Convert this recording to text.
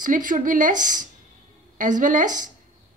Slip should be less as well as